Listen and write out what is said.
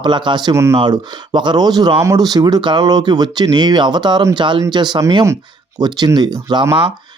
కాసి ఉన్నాడు. ఒకరోజు రాముడు శివుడు కలలోకి వచ్చి, నీ అవతారం చాలించే సమయం వచ్చింది రామా.